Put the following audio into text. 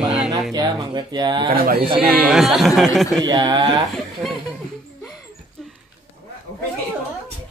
Anak ya, Mang Beb ya. Bukan nambah istri. Nambah istri ya.